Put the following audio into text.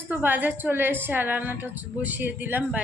তো বাজার চলে এসেছে আর রান্নাটা বসিয়ে দিলাম।